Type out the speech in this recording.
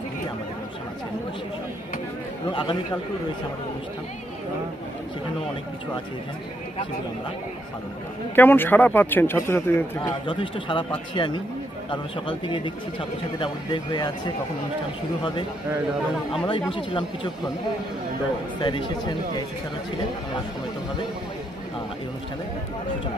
আমাদের অনুষ্ঠান আছে শেষ হবে এবং আগামীকালকেও রয়েছে আমাদের অনুষ্ঠান, সেখানেও অনেক কিছু আছে এখানে, সেগুলো আমরা পালন করব। কেমন সাড়া পাচ্ছেন ছাত্রছাত্রীদের থেকে? যথেষ্ট সাড়া পাচ্ছি আমি, কারণ সকাল থেকে দেখছি ছাত্রছাত্রীরা উদ্বেগ হয়ে আছে কখন অনুষ্ঠান শুরু হবে। এবং আমরাই বসেছিলাম কিছুক্ষণ, তো স্যার এসেছেন, টিআইসি স্যারও ছিলেন, আমরা সমবেতভাবে এই অনুষ্ঠানের সূচনা।